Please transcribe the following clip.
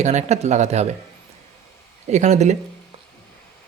এখানে একটা লাগাতে হবে, এখানে দিলে।